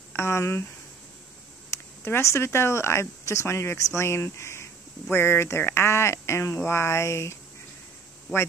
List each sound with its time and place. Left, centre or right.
0.1 s speech: left
1.7 s speech: left